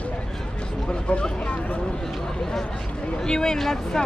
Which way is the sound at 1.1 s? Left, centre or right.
Left.